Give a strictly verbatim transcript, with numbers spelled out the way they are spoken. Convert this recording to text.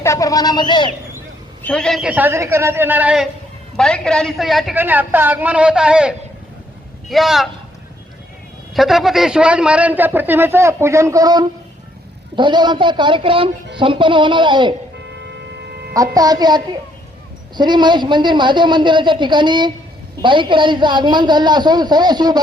मोठ्या प्रमाणामध्ये शिवजयंती साजरी करण्यात येणार आहे. बाईक रॅलीचं या ठिकाणी आता आगमन होत आहे. या छत्रपती शिवाजी महाराजांच्या प्रतिमेचं पूजन करून ध्वजारोहणाचा कार्यक्रम संपन्न होणार आहे. आत्ताच या श्री महेश मंदिर, महादेव मंदिराच्या ठिकाणी बाईक रॅलीचं आगमन झालं असून सर्व शिव.